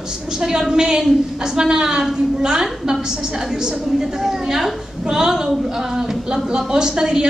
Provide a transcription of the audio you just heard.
Posteriorment es va anar articulant, va passar a dir-se Comitè Territorial, però l'aposta, diria,